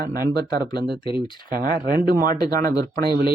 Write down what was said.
நண்பர் தரப்புலேருந்து தெரிவிச்சிருக்காங்க. ரெண்டு மாட்டுக்கான விற்பனை விலை.